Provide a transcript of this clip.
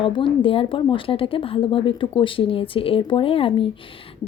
লবণ দেওয়ার পর মশলাটাকে ভালোভাবে একটু কষিয়ে নিয়েছি। এরপরে আমি